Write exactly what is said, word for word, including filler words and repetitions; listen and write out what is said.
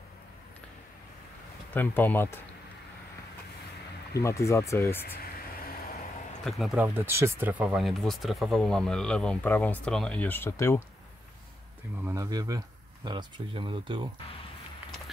Tempomat. Klimatyzacja jest tak naprawdę trzystrefowa, nie dwustrefowa, bo mamy lewą, prawą stronę i jeszcze tył. Tutaj mamy nawiewy. Zaraz przejdziemy do tyłu.